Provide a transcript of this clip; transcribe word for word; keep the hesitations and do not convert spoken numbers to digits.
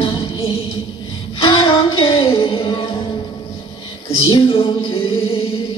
I don't care, 'cause you don't care.